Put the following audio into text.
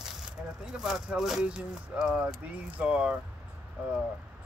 And the thing about televisions, these are